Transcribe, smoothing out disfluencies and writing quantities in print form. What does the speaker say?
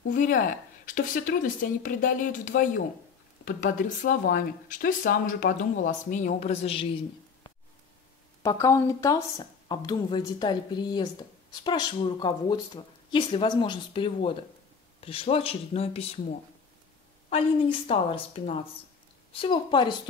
Уверяя, что все трудности они преодолеют вдвоем, подбодрил словами, что и сам уже подумывал о смене образа жизни. Пока он метался, обдумывая детали переезда, спрашивая руководство, есть ли возможность перевода, пришло очередное письмо. Алина не стала распинаться. Всего в паре